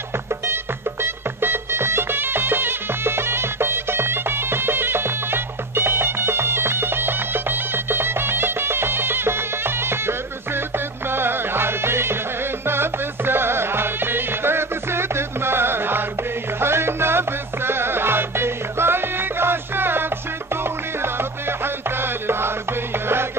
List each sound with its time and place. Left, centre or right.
1.0 s music: right